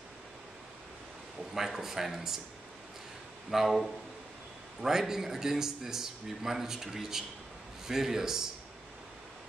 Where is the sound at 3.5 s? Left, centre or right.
Centre.